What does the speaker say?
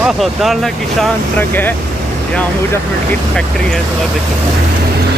दालना की शान ट्रक है, यहाँ अंबुजा सीमेंट की फैक्ट्री है, तो आप देख सकते हैं।